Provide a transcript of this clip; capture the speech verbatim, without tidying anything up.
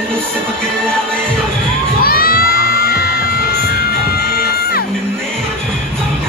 Luce pa' que la vea.